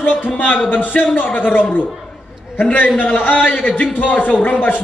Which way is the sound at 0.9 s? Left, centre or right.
Left.